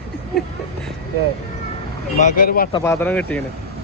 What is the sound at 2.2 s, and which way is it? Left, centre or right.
Speech, left.